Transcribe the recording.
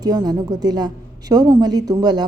ನನಗೆ ಗೊತ್ತಿಲ್ಲ. ಶೋರೂಮಲ್ಲಿ ತುಂಬ ಲಾಭ.